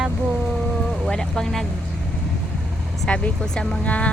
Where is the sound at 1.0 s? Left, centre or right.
Centre.